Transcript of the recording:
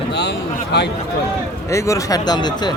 এই গরু 60 দাম দিচ্ছে।